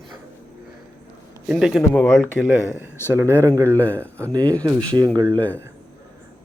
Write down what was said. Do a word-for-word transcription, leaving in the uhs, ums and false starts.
இன்றைக்கு நம்ம வாழ்க்கையில் சில நேரங்களில் அநேக விஷயங்களில்.